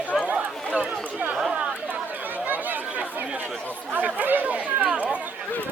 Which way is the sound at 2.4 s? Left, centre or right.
Right.